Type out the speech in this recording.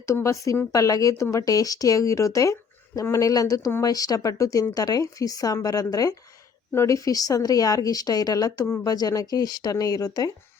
ತುಂಬ ಸಿಂಪಲ್ಲಾಗಿ ತುಂಬ ಟೇಸ್ಟಿಯಾಗಿ ಇರುತ್ತೆ. ನಮ್ಮ ಮನೇಲಂತೂ ತುಂಬ ಇಷ್ಟಪಟ್ಟು ತಿಂತಾರೆ ಫಿಶ್ ಸಾಂಬಾರು ಅಂದರೆ. ನೋಡಿ, ಫಿಶ್ ಅಂದರೆ ಯಾರಿಗಿಷ್ಟ ಇರಲ್ಲ, ತುಂಬ ಜನಕ್ಕೆ ಇಷ್ಟನೇ ಇರುತ್ತೆ.